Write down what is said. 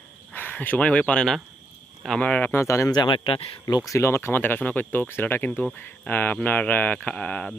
সময় হয়ে পারে না। আপনারা জানেন যে আমার একটা লোক ছিল, আমার খামার দেখাশোনা করতো, ছেলেটা কিন্তু আপনার।